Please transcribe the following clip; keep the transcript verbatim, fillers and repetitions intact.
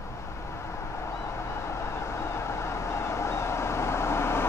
(no speech)